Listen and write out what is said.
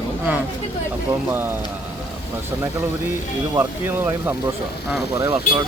അപ്പം പ്രഷറിനേക്കാൾ ഉപരി ഇത് വർക്ക് ചെയ്യുന്നത് ഭയങ്കര സന്തോഷമാണ്. നമ്മൾ കുറേ വർഷമായിട്ട്.